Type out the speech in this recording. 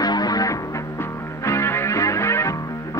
(no speech)